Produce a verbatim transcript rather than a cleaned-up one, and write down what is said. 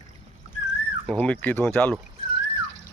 હું કીધું ચાલુ.